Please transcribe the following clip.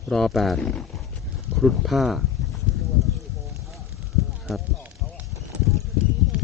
ร8ครุฑผ้า ครับ